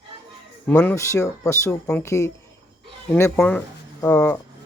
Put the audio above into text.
મનુષ્ય, પશુ, પંખીને પણ.